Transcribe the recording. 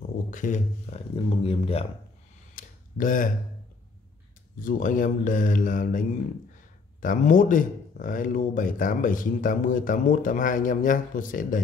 Ok, đấy, nhân 1.000 điểm. Đề, dụ anh em đề là đánh 81 đi. Đấy, lô 78, 79, 80, 81, 82 anh em nhé. Tôi sẽ đẩy.